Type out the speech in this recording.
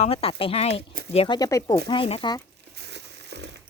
องก็ตัดไปให้ เดี๋ยวเขาจะไปปลูกให้นะคะ